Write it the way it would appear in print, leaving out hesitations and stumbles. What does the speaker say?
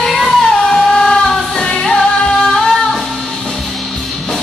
Sa'yo.